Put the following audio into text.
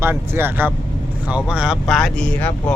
บ้านเสื้อครับ เขามาหาปลาดีครับผม